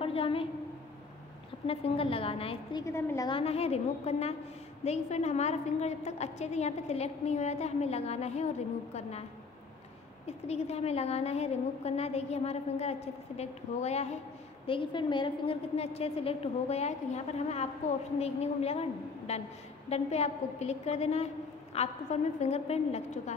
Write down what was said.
पर जो हमें अपना फिंगर लगाना है, इस तरीके से हमें लगाना है, रिमूव करना है। देखिए फ्रेंड, हमारा फिंगर जब तक अच्छे से यहाँ पे सिलेक्ट नहीं हो जाता हमें लगाना है और रिमूव करना है। इस तरीके से हमें लगाना है, रिमूव करना है। देखिए हमारा फिंगर अच्छे से सिलेक्ट हो गया है। देखिए फ्रेंड, मेरा फिंगर कितने अच्छे से सिलेक्ट हो गया है। तो यहाँ पर हमें आपको ऑप्शन देखने को मिलेगा डन। डन पे आपको क्लिक कर देना है। आपके फ़ोन में फिंगरप्रिंट लग चुका है।